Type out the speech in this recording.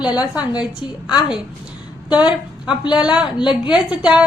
आपल्याला सांगायची आहे. तर आपल्याला लगेच त्या